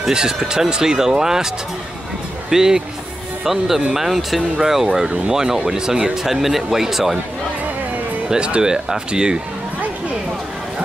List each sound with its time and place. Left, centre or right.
0.1 s speech: centre
2.5 s speech: centre
8.3 s speech: right